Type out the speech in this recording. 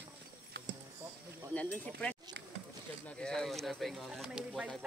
Oh, nandun si Pres. Natin sarili natin. Magbubuhat tayo.